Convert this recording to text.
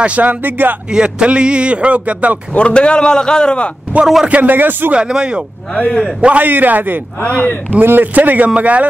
Gaashaandhigga iyo taliyihii xoogga dalka. War dagaal maa la qaadi rabaa? War warka naga suga nimanyow. Waxay yidhaahdeen militariga magaalada.